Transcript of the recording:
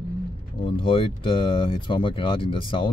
Und heute, jetzt waren wir gerade in der Sauna.